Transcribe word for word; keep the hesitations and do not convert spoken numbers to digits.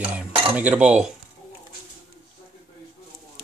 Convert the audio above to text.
Game. Let me get a bowl.